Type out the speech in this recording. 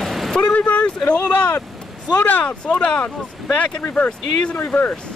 Put it in reverse and hold on. Slow down, slow down. Just back and reverse. Ease and reverse.